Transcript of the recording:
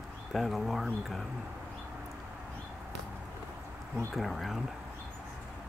That alarm gun. Looking around.